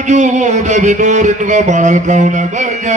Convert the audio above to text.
الوجود بنور غمر الكون.